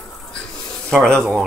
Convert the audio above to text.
Sorry, that was a long.